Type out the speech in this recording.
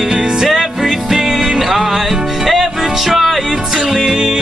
Is everything I've ever tried to leave.